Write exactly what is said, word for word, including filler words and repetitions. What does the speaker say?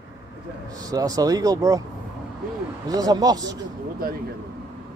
So that's illegal, bro. Is this a mosque?